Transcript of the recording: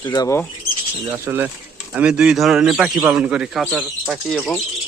যাব যে আসলে আমি দুই ধরনের পাখি পালন করি, কাঁচার পাখি এবং